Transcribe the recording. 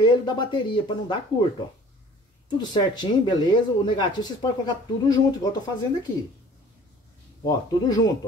Da bateria, para não dar curto, ó. Tudo certinho, beleza. O negativo vocês podem colocar tudo junto, igual eu tô fazendo aqui. Ó, tudo junto.